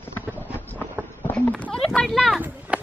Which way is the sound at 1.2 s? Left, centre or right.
Centre.